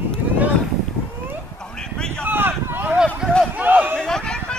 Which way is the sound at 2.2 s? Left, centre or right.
Right.